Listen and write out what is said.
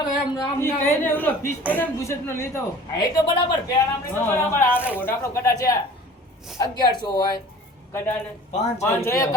એમ આમ ઈ કહીને ઓલો ફીસ પડે ને બુશર્ટ નો લેતા આવો. હા, એ તો બરાબર પેલા તો બરાબર. આપણે ગોટામણો કદાચ 1100 હોય, કદાચ 500. 500.